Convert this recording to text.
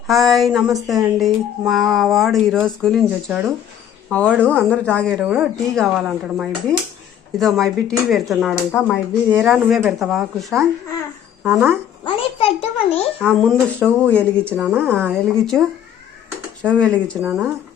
Hi, నమస్తే అండి. మా వాడు ఈరోజు స్కూల్ నుంచి వచ్చాడు. మా వాడు అందరూ తాగేటప్పుడు టీ కావాలంటాడు. మా ఇబ్బి ఇదో మా ఇబ్బి టీ పెడుతున్నాడంట. మా ఇబ్బి ఏరా నువ్వే పెడతావా కుషా నానా? ముందు స్టవ్ వెలిగించు నాన్న, వెలిగించు, స్టవ్ వెలిగించు నాన్న.